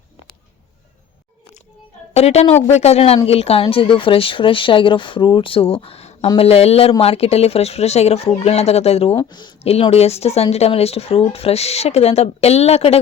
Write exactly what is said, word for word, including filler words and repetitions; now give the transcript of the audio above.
Return ಹೋಗ್ಬೇಕಾದ್ರೆ ನನಗೆ ಇಲ್ಲಿ ಕಾಣಿಸಿದ್ದು ಫ್ರೆಶ್ ಫ್ರೆಶ್ ಆಗಿರೋ ಫ್ರೂಟ್ಸು. ಆಮೇಲೆ ಎಲ್ಲರೂ ಮಾರ್ಕೆಟಲ್ಲಿ ಫ್ರೆಶ್ ಫ್ರೆಶ್ ಆಗಿರೋ ಫ್ರೂಟ್ಗಳನ್ನ ತಗೋತಾ ಇದ್ರು. ಇಲ್ಲಿ ನೋಡಿ, ಎಷ್ಟು ಸಂಜೆ ಟೈಮಲ್ಲಿ ಎಷ್ಟು ಫ್ರೂಟ್ ಫ್ರೆಶ್ ಆಗಿದೆ ಅಂತ ಎಲ್ಲ ಕಡೆ.